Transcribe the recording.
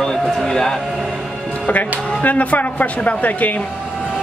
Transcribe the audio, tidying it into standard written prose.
And continue that. Okay. And then the final question about that game.